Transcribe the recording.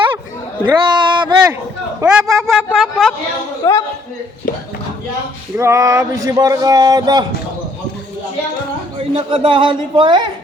Grabe! Hop, hop, hop, hop, hop! Hop! Grabe si Barkada. Ay, nakadali pa eh.